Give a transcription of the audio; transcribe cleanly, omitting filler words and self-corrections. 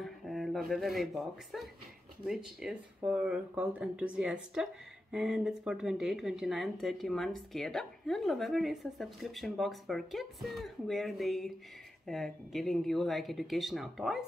Lovevery box, which is for called Enthusiast, and it's for 28, 29, 30 months kid. And Lovevery is a subscription box for kids where they giving you like educational toys.